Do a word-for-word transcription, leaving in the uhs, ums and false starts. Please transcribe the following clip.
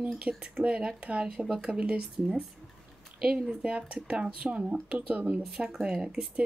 Linke tıklayarak tarife bakabilirsiniz. Evinizde yaptıktan sonra buzdolabında saklayarak istediğiniz